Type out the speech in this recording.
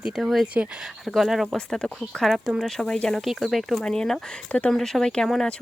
দিতে হয়েছে। আর গলার অবস্থা তো খুব খারাপ, তোমরা সবাই জানো, কী করবে একটু মানিয়ে নাও। তো তোমরা সবাই কেমন আছো?